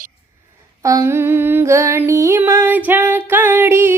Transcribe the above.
अंगणी माझ्या काडी.